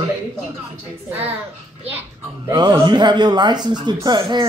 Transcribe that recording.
Yeah. Oh, you have your license to cut hair?